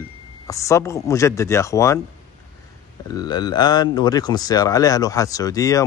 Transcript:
الصبغ مجدد يا أخوان. الآن نوريكم السيارة، عليها لوحات سعودية.